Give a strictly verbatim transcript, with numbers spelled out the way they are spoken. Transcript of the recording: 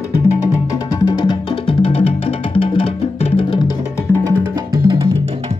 (no speech)